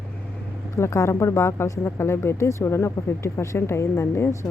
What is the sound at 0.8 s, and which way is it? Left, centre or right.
Speech, left.